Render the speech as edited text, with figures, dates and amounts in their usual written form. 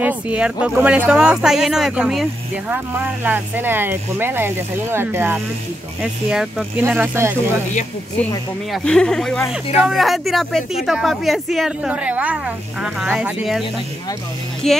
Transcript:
Es cierto, como el estómago está lleno de comida. Deja más la cena de comer, el desayuno ya te da apetito. Es cierto, tiene razón, Chuga. 10 pupusas comía así, ¿cómo ibas a sentir ¿Cómo ibas a sentir apetito, papi? Es cierto. Y uno rebaja. Ajá, es cierto. ¿Quién?